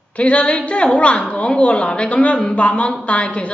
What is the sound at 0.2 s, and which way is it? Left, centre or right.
Speech, left.